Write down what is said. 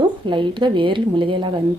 లైట్గా వేర్లు ములిగేలాగా.